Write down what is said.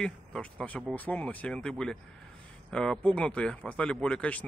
Потому что там все было сломано, все винты были погнутые, поставили более качественные.